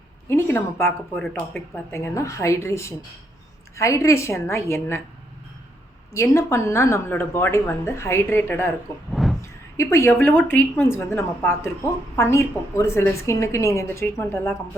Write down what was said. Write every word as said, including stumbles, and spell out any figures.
இன்றைக்கி நம்ம பார்க்க போகிற டாபிக் பார்த்தீங்கன்னா ஹைட்ரேஷன். ஹைட்ரேஷன்னா என்ன? என்ன பண்ணால் நம்மளோட பாடி வந்து ஹைட்ரேட்டடாக இருக்கும்? இப்போ எவ்வளவோ ட்ரீட்மெண்ட்ஸ் வந்து நம்ம பார்த்துருப்போம், பண்ணியிருப்போம். ஒரு சில ஸ்கின்னுக்கு நீங்கள் இந்த ட்ரீட்மெண்ட் எல்லாம் கம்பல்.